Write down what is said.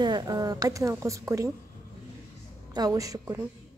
Қайтадан қосып көрейін, өшіріп көрейін.